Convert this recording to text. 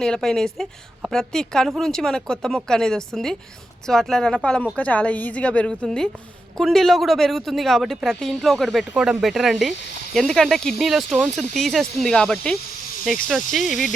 నేలపైన వేస్తే ఆ ప్రతి కనుపు నుంచి మనకు కొత్త మొక్క అనేది వస్తుంది. సో అట్లా రణపాల మొక్క చాలా ఈజీగా పెరుగుతుంది. కుండీలో కూడా పెరుగుతుంది కాబట్టి ప్రతి ఇంట్లో ఒకటి పెట్టుకోవడం బెటర్ అండి. ఎందుకంటే కిడ్నీలో స్టోన్స్ తీసేస్తుంది కాబట్టి. నెక్స్ట్ వచ్చి ఇవి.